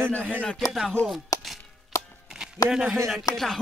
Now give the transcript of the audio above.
हेर्न हेर्न केटा हो, हेर्न हेर्न केटा हो।